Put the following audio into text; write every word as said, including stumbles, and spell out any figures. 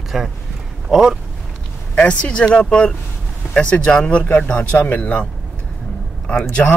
है और ऐसी जगह पर ऐसे जानवर का ढांचा मिलना जहाँ।